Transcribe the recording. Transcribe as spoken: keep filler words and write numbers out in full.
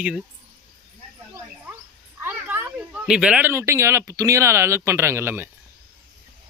இது நீ விளையாடணும் விட்டு இங்கே எல்லாம் துணியெல்லாம் அழுக்கு பண்ணுறாங்க எல்லாமே.